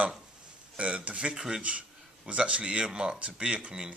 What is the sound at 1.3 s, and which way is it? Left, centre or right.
Speech, centre.